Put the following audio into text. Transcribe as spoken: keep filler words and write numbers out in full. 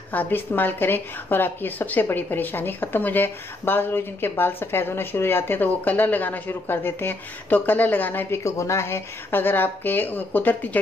आप भी इस्तेमाल करें और आपकी सबसे बड़ी परेशानी ख़त्म हो जाए। बाज़ लोग जिनके बाल सफ़ेद होना शुरू हो जाते हैं तो वो कलर लगाना शुरू कर देते हैं, तो कलर लगाना भी एक गुनाह है। अगर आपके कुदरती।